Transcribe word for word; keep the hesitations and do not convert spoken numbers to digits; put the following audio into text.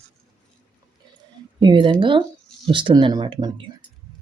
ఈ విధంగా వస్తుందన్నమాట మనకి.